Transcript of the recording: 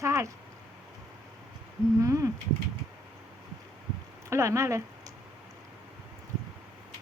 ชาติ อร่อยมากเลย